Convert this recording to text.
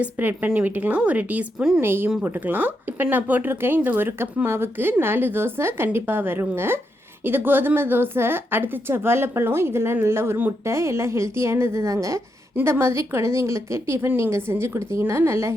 Spread பண்ணி விட்டுக்கலாம். ஒரு டீஸ்பூன் நெய்யும் போட்டுக்கலாம். இப்போ நான் போட்டிருக்கேன் இந்த ஒரு கப் மாவுக்கு 4 தோசை கண்டிப்பாக வருங்க. இது கோதுமை தோசை, அடுத்து செவ்வாழைப்பழம், இதெல்லாம் நல்லா ஒரு முட்டை, எல்லாம் ஹெல்த்தியானது தாங்க. இந்த மாதிரி குழந்தைங்களுக்கு டிஃபன் நீங்கள் செஞ்சு கொடுத்தீங்கன்னா நல்லா.